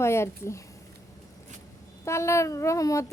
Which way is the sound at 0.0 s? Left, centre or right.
Left.